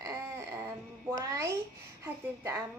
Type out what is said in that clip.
Y ហើយទាញទៅអា